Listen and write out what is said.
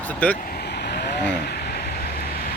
สตึก